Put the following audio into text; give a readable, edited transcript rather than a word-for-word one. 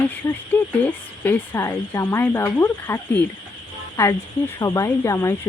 ষষ্ঠীতে স্পেশাল জামাইবাবুর খাতির। আজকে সবাই জামাই।